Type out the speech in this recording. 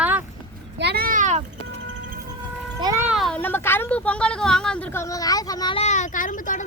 ஏன்னா நம்ம கரும்பு பொங்கலுக்கு வாங்க வந்திருக்கோங்க guys. அதனால கரும்பு தோட்டம்.